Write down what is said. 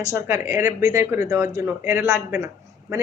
সরকার এরে বিদায় করে দেওয়ার জন্য, এরে লাগবে না। মানে।